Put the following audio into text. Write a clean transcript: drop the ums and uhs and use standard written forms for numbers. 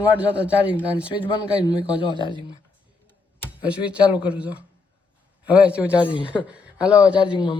વાટ જોતો ચાર્જિંગ થાય, સ્વિચ બંધ કરીને મૂક્યો. જો ચાર્જિંગમાં, હવે સ્વિચ ચાલુ કરું. જો હવે શું ચાર્જિંગ. હાલો, ચાર્જિંગમાં.